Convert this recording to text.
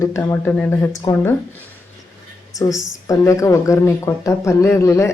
ಟೊಮೆಟೊನೆಲ್ಲ ಹೆಚ್ಕೊಂಡು ಸೊ ಪಲ್ಯಕ್ಕೆ ಒಗ್ಗರಣೆ ಕೊಟ್ಟ. ಪಲ್ಯ ಇರಲಿಲ್ಲ.